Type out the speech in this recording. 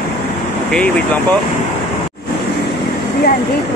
Okay, wait lang po. Yan, dito.